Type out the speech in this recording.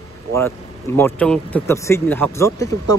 Gọi là một trong thực tập sinh là học dốt nhất trung tâm.